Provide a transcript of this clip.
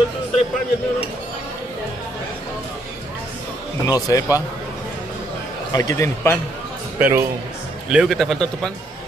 El tuyo trae pan y el mío no. No sé, pa. Aquí tienes pan, pero leo que te faltó tu pan.